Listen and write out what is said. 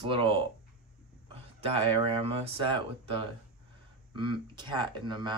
Little diorama set with the cat and the mouse.